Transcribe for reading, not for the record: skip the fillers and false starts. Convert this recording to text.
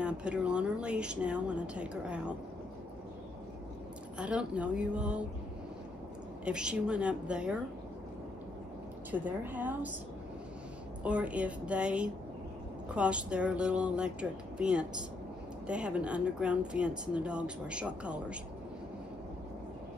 I put her on her leash now when I take her out. I don't know, you all, if she went up there to their house or if they crossed their little electric fence. They have an underground fence and the dogs wear shock collars.